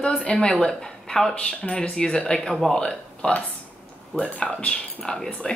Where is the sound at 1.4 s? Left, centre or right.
Centre.